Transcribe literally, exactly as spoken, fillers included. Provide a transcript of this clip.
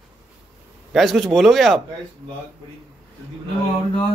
Guys कुछ बोलोगे आप? गाइस व्लॉग बड़ी जल्दी बना रहे हो।